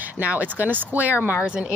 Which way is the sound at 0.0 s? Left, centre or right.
Right.